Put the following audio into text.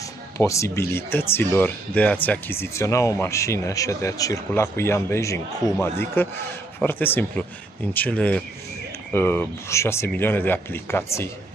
Posibilităților de a-ți achiziționa o mașină și de a circula cu ea în Beijing. Cum adică? Foarte simplu. În cele 6 milioane de aplicații.